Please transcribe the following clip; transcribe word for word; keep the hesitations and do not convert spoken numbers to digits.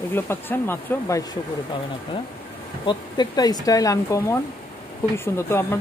এগুলো পাচ্ছেন মাত্র বাইশশো করে পাবেন আপনারা। প্রত্যেকটা স্টাইল আনকমন, খুবই সুন্দর। তো আপনার।